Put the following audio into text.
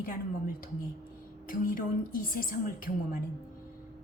이라는 몸을 통해 경이로운 이 세상을 경험하는.